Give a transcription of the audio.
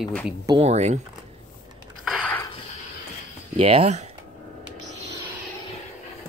Would be boring. Yeah?